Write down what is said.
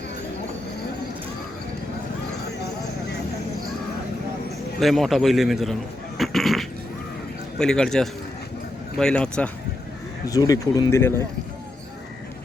लय मोठा बैल आहे मित्रांनो. पलीकडच्या बैलाचा जोडी फोडून दिलेला आहे.